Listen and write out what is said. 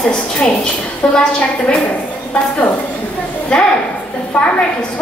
This is strange. We must check the river. Let's go. Then the farmer and his